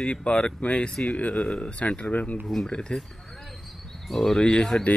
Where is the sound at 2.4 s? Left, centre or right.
Centre.